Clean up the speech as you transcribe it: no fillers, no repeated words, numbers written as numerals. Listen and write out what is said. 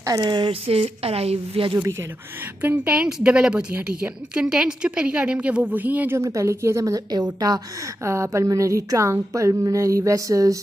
से अराइव या जो भी कह लो, कंटेंट्स डेवलप होती हैं, ठीक है। कंटेंट्स जो पेरिकार्डियम के वो वही हैं जो हमने पहले किए थे, मतलब aorta, pulmonary trunk, pulmonary vessels।